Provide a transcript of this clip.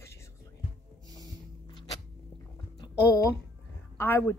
Or I would